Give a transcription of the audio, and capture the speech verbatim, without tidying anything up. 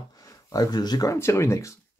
Ah, j'ai quand même tiré une ex.